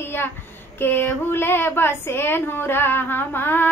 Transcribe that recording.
केहू ले बसेनुरा हमार।